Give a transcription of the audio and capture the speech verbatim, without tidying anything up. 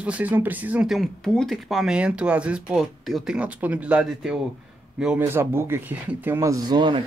Vocês não precisam ter um puto equipamento. Às vezes, pô, eu tenho a disponibilidade de ter o meu Mesa Boogie aqui, tem uma zona.